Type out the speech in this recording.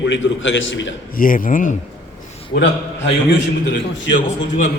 올리도록 하겠습니다. 얘는 워낙 다 여기 오신 분들은 귀하고 소중한.